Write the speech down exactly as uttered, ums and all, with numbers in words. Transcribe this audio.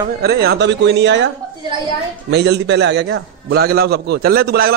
अरे यहाँ तो अभी कोई नहीं आया, मैं ही जल्दी पहले आ गया क्या? बुला के लाओ सबको। चल ले तू बुला के।